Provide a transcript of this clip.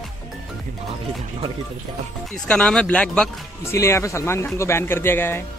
इसका नाम है ब्लैक बक, इसीलिए यहाँ पे सलमान खान को बैन कर दिया गया है।